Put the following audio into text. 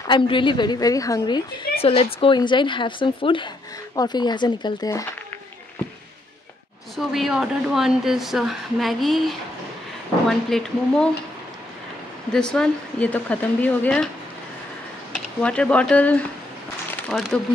I am really very very hungry, so let's go inside, have some food और फिर यहाँ से निकलते हैं। So we ordered one this Maggi, one plate momo, this one, ये तो ख़त्म भी हो गया, वाटर बॉटल और दो।